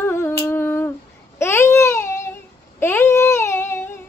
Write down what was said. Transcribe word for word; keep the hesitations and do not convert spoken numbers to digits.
ए ये ए ये।